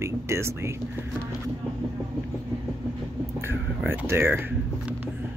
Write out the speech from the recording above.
Disney. Right there.